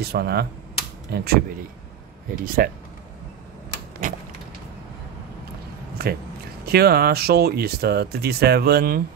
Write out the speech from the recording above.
This one and trip already. Ready set. Okay, here show is the 37.